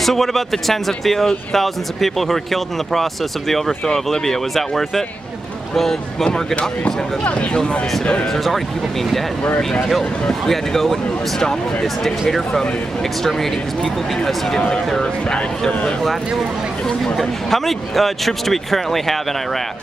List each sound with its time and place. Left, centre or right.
0.0 s speech: centre
6.8 s speech: left
7.5 s speech: left
8.3 s speech: centre
10.4 s speech: centre
16.3 s speech: centre